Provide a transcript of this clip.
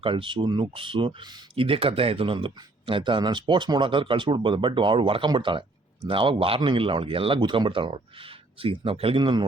ಕಳಿಸು, ನುಗ್ಸು, ಇದೇ ಕತೆ ಆಯಿತು ನಂದು, ಆಯಿತಾ? ನಾನು ಸ್ಪೋರ್ಟ್ಸ್ ಮೋಡ್ ಹಾಕಿದ್ರೆ ಕಳಿಸ್ಬಿಡ್ಬೋದು, ಬಟ್ ಅವಳು ಹೊಡ್ಕೊಂಬಿಡ್ತಾಳೆ. ಯಾವಾಗ ವಾರ್ನಿಂಗ್ ಇಲ್ಲ ಅವಳಿಗೆ, ಎಲ್ಲ ಗುದ್ಕೊಂಬಿಡ್ತಾಳೆ ಅವಳು. ಸಿ, ನಾವು ಕೆಳಗಿಂದ.